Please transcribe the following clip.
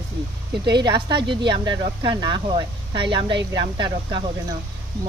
কিন্তু এই রাস্তা যদি আমরা রক্ষা না হয় তাহলে আমরা এই গ্রামটা রক্ষা হবে না।